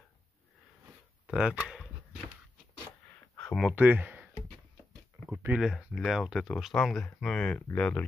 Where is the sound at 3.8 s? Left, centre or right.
Right.